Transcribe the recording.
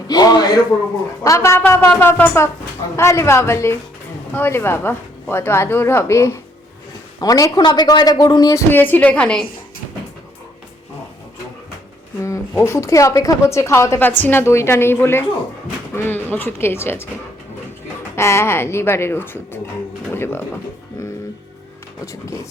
এর উপর উপর। বাবা বাবা বাবা বাবা, আলে বাবা লে, ওলে বাবা, কত আদর হবে। অনেকক্ষণ অপেক্ষা হয়তো গরু নিয়ে শুয়েছিল এখানে। ওষুধ খেয়ে অপেক্ষা করছে, খাওয়াতে পারছি না, দইটা নেই বলে। ওষুধ খেয়েছি আজকে। হ্যাঁ হ্যাঁ, লিভারের ওষুধ। বলে বাবা, ওষুধ খেয়েছি।